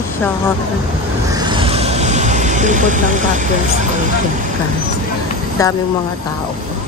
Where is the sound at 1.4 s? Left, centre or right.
Centre.